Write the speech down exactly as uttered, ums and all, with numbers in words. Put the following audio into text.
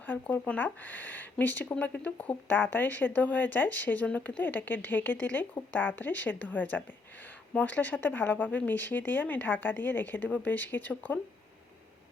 করব না। মিষ্টি কুমড়া কিন্তু খুব তাড়াতাড়ি সেদ্ধ হয়ে যায়, সেজন্য কিন্তু এটাকে ঢেকে দিলেই খুব তাড়াতাড়ি সেদ্ধ হয়ে যাবে। মশলার সাথে ভালোভাবে মিশিয়ে দিয়ে আমি ঢাকা দিয়ে রেখে দেবো বেশ কিছুক্ষণ।